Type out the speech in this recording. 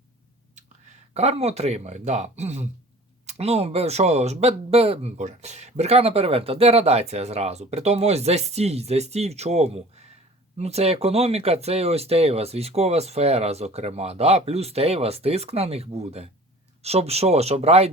Карму отримають, да. Ну, що ж, боже. Беркана перевернута, деградація зразу. Притому ось застій, застій в чому? Ну, це економіка, це ось Тейвас, військова сфера, зокрема, да, плюс Тейвас, тиск на них буде. Щоб що, щоб рай.